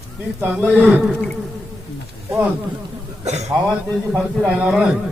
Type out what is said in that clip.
पीक चांगलं येईल, पण हवा तेजी फारशी राहणार नाही.